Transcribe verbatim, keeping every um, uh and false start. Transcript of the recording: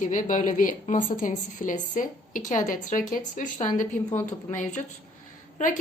Gibi böyle bir masa tenisi filesi, iki adet raket, üç tane de pimpon topu mevcut. Raket.